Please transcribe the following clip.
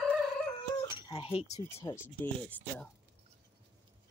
I hate to touch dead stuff.